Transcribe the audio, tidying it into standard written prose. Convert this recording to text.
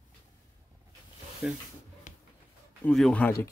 Vamos ver o rádio aqui.